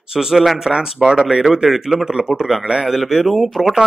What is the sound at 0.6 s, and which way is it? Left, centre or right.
Speech, centre.